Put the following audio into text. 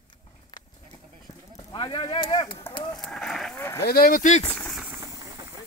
Айде, айде, айде! Дай, дай, Матиц!